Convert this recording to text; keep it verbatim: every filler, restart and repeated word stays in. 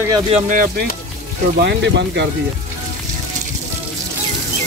अभी हमने अपनी टरबाइन भी बंद कर दी है।